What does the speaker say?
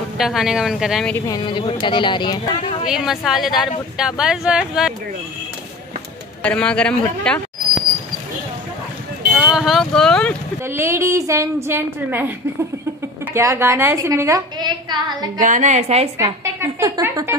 भुट्टा खाने का मन कर रहा है, मेरी बहन मुझे भुट्टा दिला रही है। ये मसालेदार भुट्टा, बस बस बस, गर्मा गर्म भुट्टा। ओहो गोम। तो ladies and gentleman, क्या गाना है सिमी का? गाना ऐसा है इसका।